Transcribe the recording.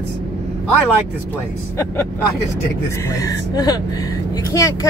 I like this place. I just dig this place. You can't